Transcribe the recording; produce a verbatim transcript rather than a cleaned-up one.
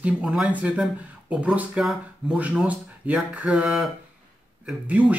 Tím online světem obrovská možnost, jak využít.